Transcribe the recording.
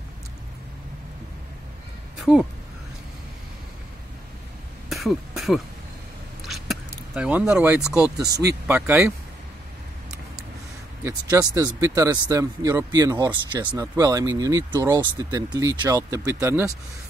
Phew. Phew, phew. I wonder why it's called the sweet Buckeye. It's just as bitter as the European horse chestnut. Well, I mean, you need to roast it and leach out the bitterness.